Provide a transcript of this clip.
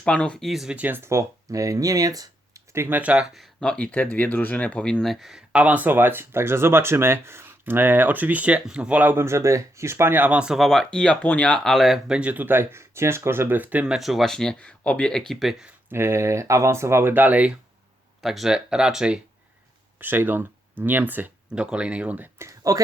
Hiszpanów i zwycięstwo Niemiec w tych meczach. No i te dwie drużyny powinny awansować. Także zobaczymy. Oczywiście wolałbym, żeby Hiszpania awansowała i Japonia, ale będzie tutaj ciężko, żeby w tym meczu właśnie obie ekipy awansowały dalej. Także raczej przejdą Niemcy do kolejnej rundy. Ok.